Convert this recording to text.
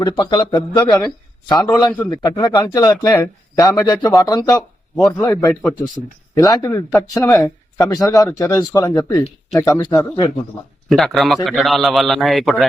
గుడి పక్కల పెద్దది అని చాలా రోజుల నుంచి ఉంది. కట్టిన కాంచెలు అట్లే డ్యామేజ్ అయితే వాటర్ అంతా ఓవర్ఫ్లో అయి బయటకు వచ్చేస్తుంది. ఇలాంటిది తక్షణమే కమిషనర్ గారు చర్య తీసుకోవాలని చెప్పి నేను కమిషనర్ వేడుకుంటున్నాను. అంటే అక్రమ కట్టడాల వల్లనే ఇప్పుడు.